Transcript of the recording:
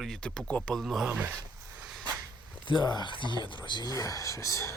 Діти покопали ногами. Так, є, друзі, є щось.